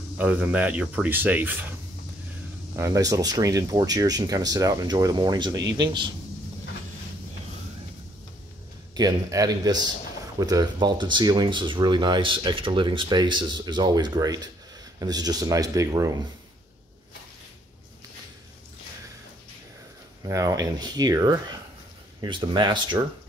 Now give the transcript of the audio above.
Other than that, you're pretty safe. Nice little screened-in porch here, so you can kind of sit out and enjoy the mornings and the evenings. Again, adding this with the vaulted ceilings is really nice. Extra living space is always great. And this is just a nice big room. Now in here, here's the master.